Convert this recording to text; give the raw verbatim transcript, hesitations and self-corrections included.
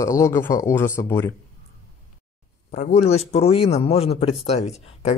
Логово ужаса бури. Прогуливаясь по руинам, можно представить, как.